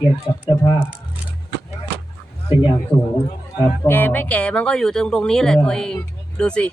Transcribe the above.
กียรติกับเจ้าภาพ เป็นอย่างสูงครับ แก่ไม่แก่มันก็อยู่ตรงนี้แหละตัวเอง ดูสิ